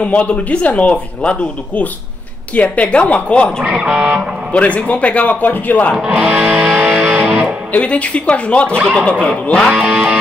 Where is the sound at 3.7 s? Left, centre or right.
Centre.